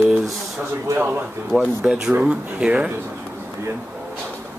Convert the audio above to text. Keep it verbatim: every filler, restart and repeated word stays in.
Is one bedroom here.